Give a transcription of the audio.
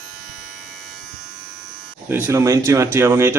তো এই ছিল মেইন ট্রিমারটি এবং এইটা।